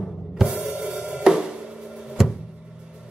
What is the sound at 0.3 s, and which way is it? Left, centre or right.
Drum kit, centre.